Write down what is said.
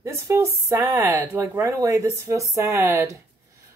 This feels sad. Like right away, this feels sad.